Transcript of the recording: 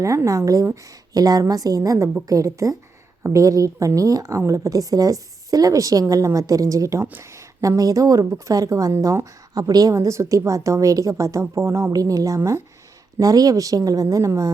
நாங்களே எல்லாருமா சேர்ந்து அந்த புக்கை எடுத்து அப்படியே ரீட் பண்ணி அவங்கள பற்றி சில சில விஷயங்கள் நம்ம தெரிஞ்சுக்கிட்டோம். நம்ம ஏதோ ஒரு புக் ஃபேருக்கு வந்தோம், அப்படியே வந்து சுற்றி பார்த்தோம், வேடிக்கை பார்த்தோம், போனோம் அப்படின்னு இல்லாமல் நிறைய விஷயங்கள் வந்து நம்ம.